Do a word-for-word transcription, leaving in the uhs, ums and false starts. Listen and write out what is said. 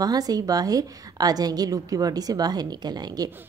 वहाँ से ही बाहर आ जाएंगे, लूप की बॉडी से बाहर निकल आएंगे।